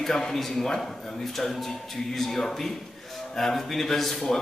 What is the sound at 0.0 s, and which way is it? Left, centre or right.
A man's voice, centre.